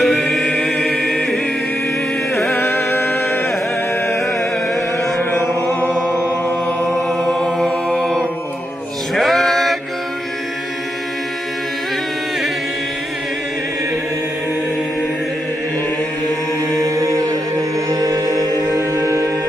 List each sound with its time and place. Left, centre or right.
0.0 s music: centre
2.5 s music: left
5.7 s chant: left
6.9 s chant: centre
9.1 s male singing: centre
16.8 s mantra: right
18.8 s music: right